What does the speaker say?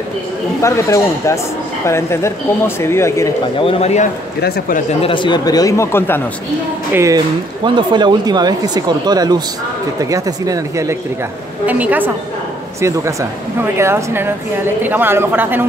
Un par de preguntas para entender cómo se vive aquí en España. Bueno, María, gracias por atender a Ciberperiodismo. Contanos, ¿cuándo fue la última vez que se cortó la luz, que te quedaste sin energía eléctrica? ¿En mi casa? Sí, en tu casa. No me he quedado sin energía eléctrica. Bueno, a lo mejor hacen un